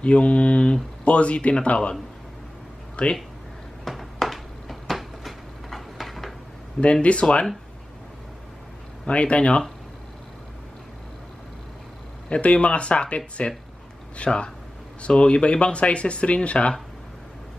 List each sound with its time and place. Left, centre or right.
0.0 s speech: left
3.0 s speech: left
3.8 s a sound: centre
6.8 s speech: left
9.0 s speech: left
12.3 s speech: left